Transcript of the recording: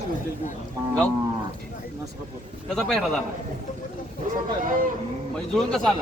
गाव कसा पायरा झाला? म्हणजे जुळून कसा आला?